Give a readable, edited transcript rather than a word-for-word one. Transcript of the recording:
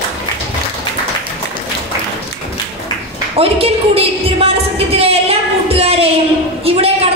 ഒരിക്കൽ കൂടി തിരുബാലസഖ്യത്തിലെ എല്ലാ കൂട്ടുകാരെയും ഇവിടെ.